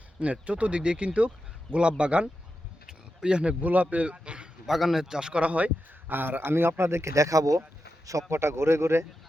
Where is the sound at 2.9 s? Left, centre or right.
Right.